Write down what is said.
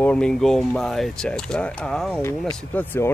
In gomma eccetera, a una situazione.